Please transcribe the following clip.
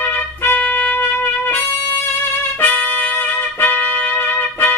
(no speech)